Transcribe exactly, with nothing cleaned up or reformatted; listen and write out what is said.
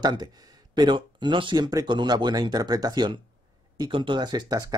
Pero no siempre con una buena interpretación y con todas estas.